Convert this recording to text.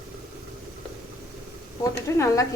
போட்டுட்டு நல்லா.